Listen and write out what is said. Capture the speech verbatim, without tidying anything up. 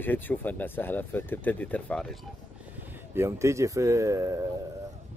شيء تشوفها انها سهلة فتبتدي ترفع رجلك. يوم تيجي في.